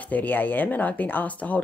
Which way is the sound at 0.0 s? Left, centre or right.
Centre.